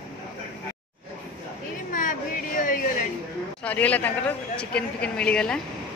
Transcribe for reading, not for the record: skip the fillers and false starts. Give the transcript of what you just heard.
ମା, ଭିଡ଼ିଓ ହେଇଗଲାଣି, ସରିଗଲା ତାଙ୍କର, ଚିକେନ ଫିକେନ ମିଳିଗଲା।